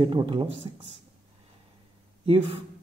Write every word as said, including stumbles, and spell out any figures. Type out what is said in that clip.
A total of six. If